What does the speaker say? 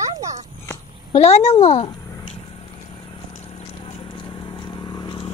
Wala na nga.